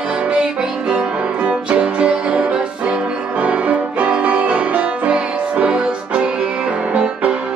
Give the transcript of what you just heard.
Be ringing, children are singing, feeling the Christmas cheer.